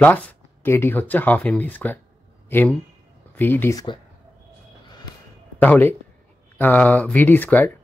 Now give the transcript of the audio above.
Plus KD হচ্ছে half m v square, m v d square। তাহলে ভিডি square.